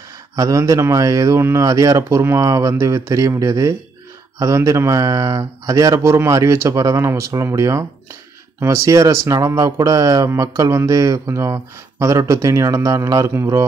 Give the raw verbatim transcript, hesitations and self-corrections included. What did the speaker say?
அது வந்து நம்ம எதுவும் ஒன்றும் அதிகாரப்பூர்வமாக வந்து தெரிய முடியாது. அது வந்து நம்ம அதிகாரப்பூர்வமாக அறிவித்த பிறகு தான் நம்ம சொல்ல முடியும். நம்ம சிஆர்எஸ் நடந்தால் கூட மக்கள் வந்து கொஞ்சம் மதுரை டு தேனி நடந்தால் நல்லாயிருக்கும் ப்ரோ.